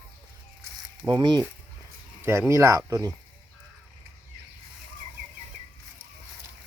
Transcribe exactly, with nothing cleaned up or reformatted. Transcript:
บ่มี แตกมีลาวตัวนี้